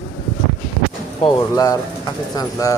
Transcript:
Повар lar, ofitsiantlar.